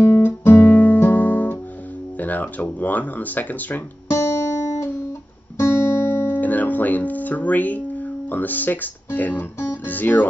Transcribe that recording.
Then out to 1 on the second string. And then I'm playing 3 on the sixth and 0